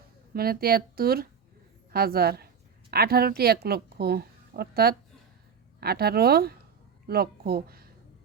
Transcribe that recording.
মানে 73,000। 18টি 1 লক্ষ, অর্থাৎ 18 লক্ষ।